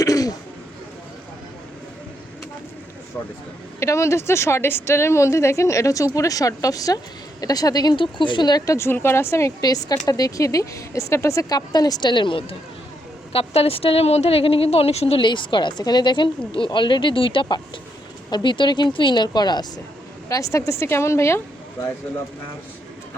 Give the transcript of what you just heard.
Short style. এটার মধ্যে হচ্ছে শর্ট স্টাইলের মধ্যে দেখেন, এটা হচ্ছে উপরে শর্ট টপসটা, এটার সাথে কিন্তু খুব সুন্দর একটা ঝুল করা আছে। আমি একটু স্কার্টটা দেখিয়ে দিই। স্কার্টটা হচ্ছে কাপ্তান স্টাইলের মধ্যে, কাপ্তান স্টাইলের মধ্যে। আর এখানে কিন্তু অনেক সুন্দর লেস করা আছে। এখানে দেখেন অলরেডি দুইটা পার্ট, আর ভিতরে কিন্তু ইনার করা আছে। প্রাইস থাকতেছে কেমন ভাইয়া? প্রাইস হলো আপনার।